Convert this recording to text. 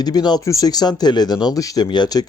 7680 TL'den alış işlemi gerçekleşti.